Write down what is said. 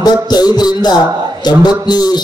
95ರಿಂದ 90ನೇ.